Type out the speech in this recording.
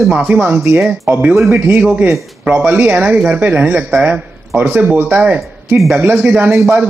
माफी मांगती है और ब्यूल भी ठीक होके प्रॉपरली एना के घर पे रहने लगता है और उसे बोलता है कि डगलस के जाने के बाद।